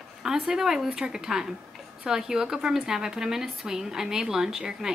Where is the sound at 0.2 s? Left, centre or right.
Centre.